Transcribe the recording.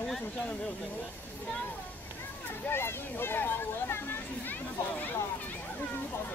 为什么下面没有灯呢？